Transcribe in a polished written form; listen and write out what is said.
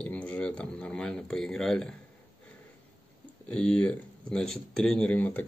Им уже там нормально поиграли. И, значит, тренер им это.